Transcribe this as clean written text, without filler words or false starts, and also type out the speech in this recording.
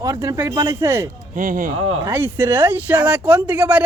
Original packet বানাইছে। হ্যাঁ হ্যাঁ। খাইছে রে শালা, কোন দিকে বাইরে।